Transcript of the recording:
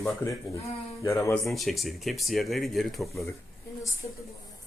Akıl etmedik. Yaramazlığını çekseydik. Hepsi yerdeydi, geri topladık. Beni ısırdı bu arada.